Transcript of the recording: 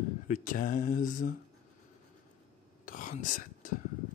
Le 15, 37.